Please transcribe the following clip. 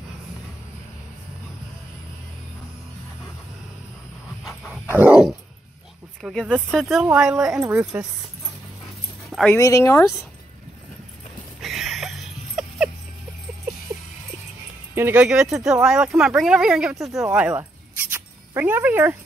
Let's go give this to Delilah and Rufus. Are you eating yours? You going to go give it to Delilah? Come on, bring it over here and give it to Delilah. Bring it over here.